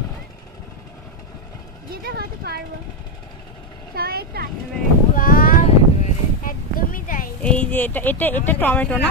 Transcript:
যেতে হয়তো পারবো। সবাই একটু একদমই তাই। এই যে এটা এটা এটা টমেটো না?